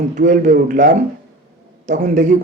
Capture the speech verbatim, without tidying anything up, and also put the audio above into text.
টুয়েলভে উঠলাম, তখন দেখি।